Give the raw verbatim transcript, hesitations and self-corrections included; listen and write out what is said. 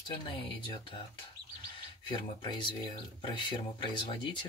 Идет от фирмы, произве... фирмы производителя.